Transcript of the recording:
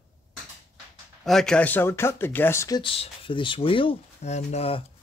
Okay, so we cut the gaskets for this wheel, and